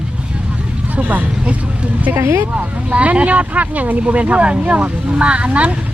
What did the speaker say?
ສຸກບັນ ແຕ່ກໍເຮັด ແม่นยอดผักหยัง อันนี้บ่แม่นผัก มาอันนั้น